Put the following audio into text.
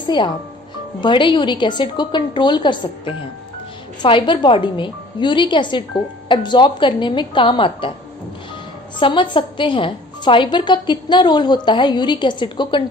से आप बढ़े यूरिक एसिड को कंट्रोल कर सकते हैं। फाइबर बॉडी में यूरिक एसिड को एब्जॉर्ब करने में काम आता है। समझ सकते हैं फाइबर का कितना रोल होता है यूरिक एसिड को।